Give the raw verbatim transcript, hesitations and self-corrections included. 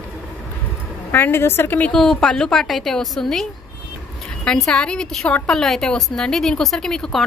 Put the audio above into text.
And ఇది వచ్చరికి మీకు పళ్ళు పార్ట్ అయితే వస్తుంది. And sari with short పళ్ళు అయితే వస్తుందండి. దీనికి వచ్చరికి మీకు.